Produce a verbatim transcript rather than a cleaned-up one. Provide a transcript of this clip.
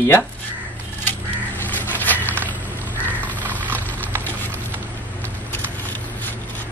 ചെയ്യുക.